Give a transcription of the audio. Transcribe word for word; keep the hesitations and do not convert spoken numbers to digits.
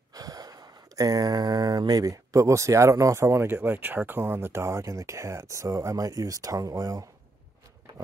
And maybe, but we'll see. I don't know if I want to get like charcoal on the dog and the cat, so I might use tung oil.